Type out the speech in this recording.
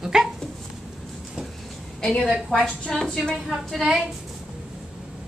Okay? Any other questions you may have today?